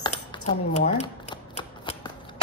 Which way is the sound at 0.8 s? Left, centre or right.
Left.